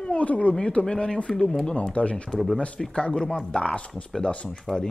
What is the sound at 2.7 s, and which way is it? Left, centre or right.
Speech, centre.